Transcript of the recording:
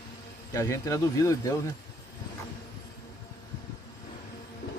Que a gente ainda duvida de Deus, né?